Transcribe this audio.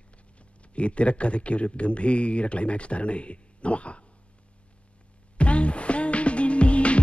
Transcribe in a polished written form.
ഈ തിരക്കഥയ്ക്ക് ഒരു ഗംഭീര ക്ലൈമാക്സ് തരണേ. നമഃ.